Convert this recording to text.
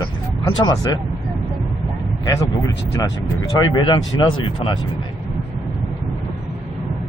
한참 왔어요. 계속 여기를 직진하시면 돼요. 저희 매장 지나서 유턴하시면 돼요.